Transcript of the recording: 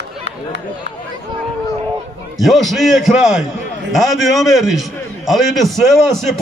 Još nije kraj. Nadir Omerdić, ali sve vas je.